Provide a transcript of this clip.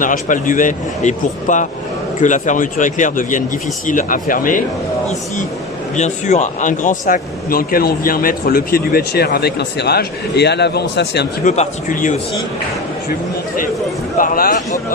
N'arrache pas le duvet et pour pas que la fermeture éclair devienne difficile à fermer. Ici, bien sûr, un grand sac dans lequel on vient mettre le pied du bedshair avec un serrage. Et à l'avant, ça c'est un petit peu particulier aussi. Je vais vous montrer par là.